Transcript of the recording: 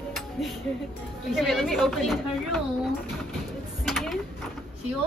Okay, wait, let me open it. Her room. Let's see. She